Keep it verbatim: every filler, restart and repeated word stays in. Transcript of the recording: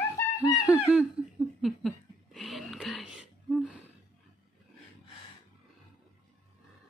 Guys.